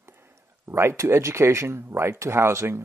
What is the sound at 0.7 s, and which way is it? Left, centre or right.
Speech, right.